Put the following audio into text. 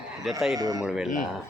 జత 23,000.